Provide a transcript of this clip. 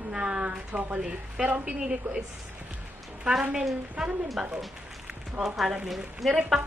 Na chocolate. Pero ang pinili ko is caramel. Caramel ba to? Oo, caramel. Nirepack.